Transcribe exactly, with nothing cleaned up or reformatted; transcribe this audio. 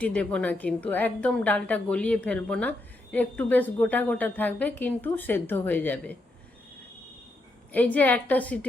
দেবো না কিন্তু, একদম ডালটা গলিয়ে ফেলবো না, একটু বেশ গোটা গোটা থাকবে কিন্তু সেদ্ধ হয়ে যাবে। এই যে একটা সিটি।